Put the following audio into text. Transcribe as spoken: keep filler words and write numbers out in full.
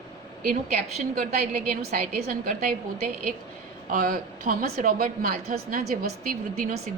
એનું કેપ્શન કરતા, એટલે કે એનું સાઇટેશન કરતા, એ પોતે એક થોમસ રોબર્ટ માલ્થસના જે વસ્તી વૃદ્ધિનો સિદ્ધાંત.